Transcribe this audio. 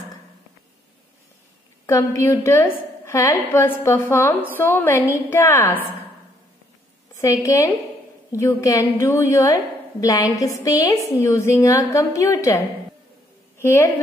Computers help us perform so many tasks. Second, you can do your blank space using a computer. Here